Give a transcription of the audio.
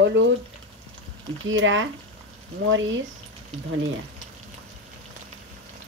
হলুদ, জিরা, মরিচ, ধনিয়া।